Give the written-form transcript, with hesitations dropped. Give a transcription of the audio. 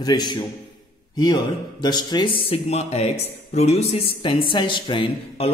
Ratio. Here, the stress sigma x produces tensile strain.